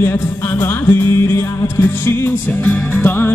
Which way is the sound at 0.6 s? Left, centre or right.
Left.